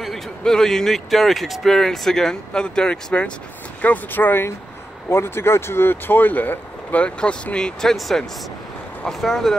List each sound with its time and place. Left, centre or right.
0.0 s speech: centre
3.8 s speech: left; by 9.6 s centre